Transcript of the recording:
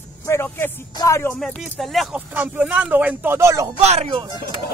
Pero qué sicario, me viste lejos campeonando en todos los barrios.